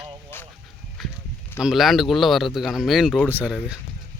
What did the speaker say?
நம்ம லேண்டுக்குள்ளே வர்றதுக்கான main road sir அது.